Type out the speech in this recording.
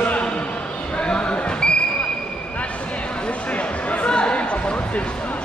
С Андреем побороться.